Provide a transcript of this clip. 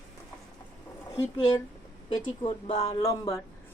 হিপের petticoat বা লম্বার।